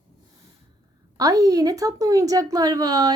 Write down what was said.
Ay ne tatlı oyuncaklar var.